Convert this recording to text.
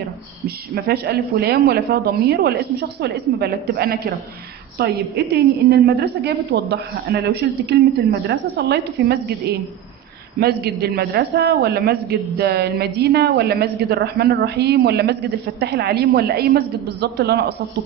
مش ما فيهاش ألف ولام ولا فيها ضمير ولا اسم شخص ولا اسم بلد، تبقى نكرة. طيب إيه تاني؟ ان المدرسة جاية بتوضحها. أنا لو شلت كلمة المدرسة، صليت في مسجد إيه؟ مسجد المدرسة ولا مسجد المدينة ولا مسجد الرحمن الرحيم ولا مسجد الفتاح العليم ولا أي مسجد بالظبط اللي أنا قصدته؟